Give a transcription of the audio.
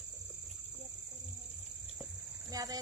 मी आता.